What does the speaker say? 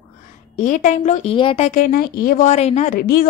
ఏ టైంలో ఏ అటాక్ అయినా a war అయినా రెడీగా.